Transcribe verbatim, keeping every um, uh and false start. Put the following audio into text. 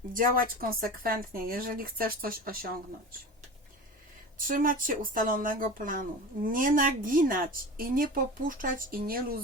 Działać konsekwentnie, jeżeli chcesz coś osiągnąć. Trzymać się ustalonego planu. Nie naginać i nie popuszczać i nie luzować.